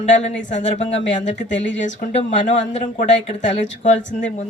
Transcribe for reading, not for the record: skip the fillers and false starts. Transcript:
ఉండాలని ఈ సందర్భంగా మీ అందరికీ తెలియజేసుకుంటూ, మనం అందరం కూడా ఇక్కడ తలుచుకోవాల్సింది ముందు.